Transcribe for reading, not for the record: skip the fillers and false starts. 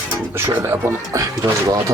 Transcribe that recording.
Şöyle yapalım. Biraz rahat.